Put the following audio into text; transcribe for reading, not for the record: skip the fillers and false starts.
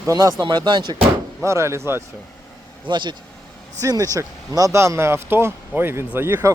До нас на майданчик на реалізацію. Значить, цінничок на дане авто. Ой, він заїхав.